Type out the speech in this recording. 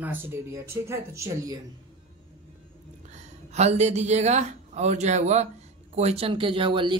79 degree है, ठीक है। तो चलिए हल दे दीजिएगा और जो है वह क्वेश्चन के जो है वह लिख।